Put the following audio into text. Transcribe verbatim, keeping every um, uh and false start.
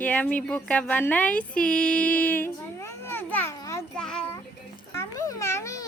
আমি বোকা বানাইছি। আমি।